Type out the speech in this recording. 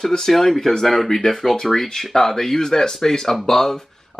To the ceiling because then it would be difficult to reach. They use that space above.